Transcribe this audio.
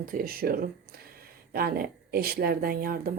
Yaşıyorum. Yani eşlerden yardım.